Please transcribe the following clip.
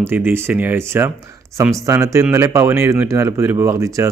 തീയതി ശനിയാഴ്ച. സംസ്ഥാനത്ത് ഇന്നലെ പവന് 240 രൂപ വർദ്ധിച്ച.